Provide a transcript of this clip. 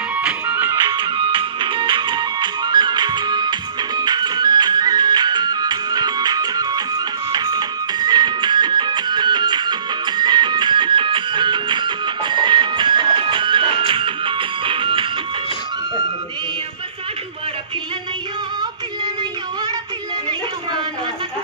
నే అబ్బసాటు వాడ పిల్లనయ్యో పిల్లనయ్యో వాడ పిల్లనయ్యో మా నాన్న.